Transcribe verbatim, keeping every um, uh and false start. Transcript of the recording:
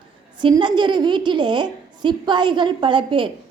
சின்னஞ்சிறு வீட்டிலே சிப்பாய்கள் பல பேர்.